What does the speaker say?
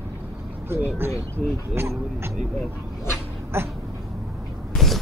Yeah, cheers, what do you think?